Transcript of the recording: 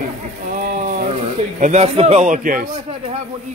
And that's the pillowcase.